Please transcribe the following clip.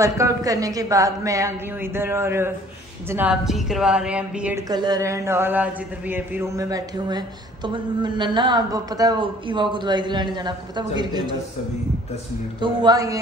Workout करने के बाद मैं आ गई हूँ इधर और जनाब जी करवा रहे हैं beard colour and all. आज इधर वीआईपी रूम में बैठे हुए हैं। तो नन्ना, आपको पता है वो ईवा को दवाई दिलाने जाना, आपको पता है वो गिर गई थी। बस अभी 10 मिनट। तो हुआ ये।